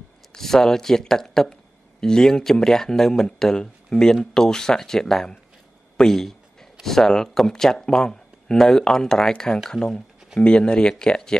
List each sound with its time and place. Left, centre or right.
0.3 s a man's voice: centre